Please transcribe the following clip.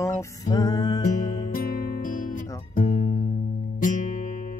Enfin.